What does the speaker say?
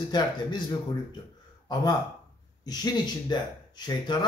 Tertemiz bir kulüptür. Ama işin içinde şeytana